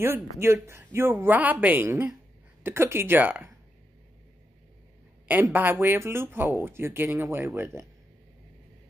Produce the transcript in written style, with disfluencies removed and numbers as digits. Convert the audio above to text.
You're robbing the cookie jar. And by way of loopholes, you're getting away with it.